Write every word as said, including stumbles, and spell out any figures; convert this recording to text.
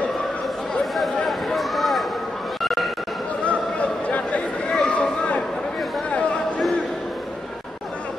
dois a zero de vantagem. Já tem três, Romário, tá na metade.